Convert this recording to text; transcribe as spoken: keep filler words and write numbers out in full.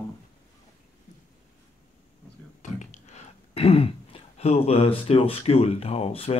Tack. Hur stor skuld har